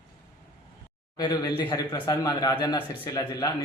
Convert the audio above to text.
పేరు వెల్ది హరిప్రసాద్, మాది రాజన్న సిరిసిల్ల జిల్లా.